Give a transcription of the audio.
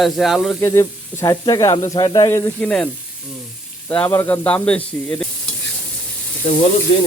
সে আলুর কেজি 60 টাকা, আপনি 6 টাকা কেজি কিনেন, তাই আবার দাম বেশি। এটা হলুদ দিন।